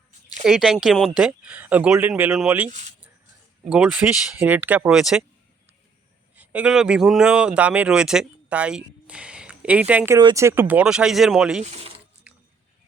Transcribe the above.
এই ট্যাঙ্কের মধ্যে golden balloon molly, goldfish, red cap রয়েছে। এগুলো বিভিন্ন দামের রয়েছে। তাই এই ট্যাঙ্কে রয়েছে একটু বড় সাইজের মলি।